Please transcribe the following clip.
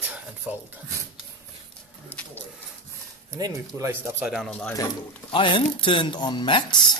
And fold. And then we place it upside down on the ironing board. Iron turned on max.